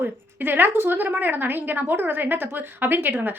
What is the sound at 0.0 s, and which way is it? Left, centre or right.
A woman's voice, right.